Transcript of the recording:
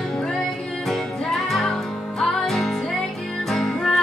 Breaking it down? Are you taking the crown?